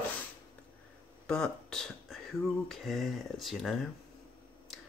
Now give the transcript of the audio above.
But who cares, you know?